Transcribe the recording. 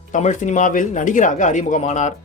தமிழ் சினிமாவில் நடிகராக அறிமுகமானார்.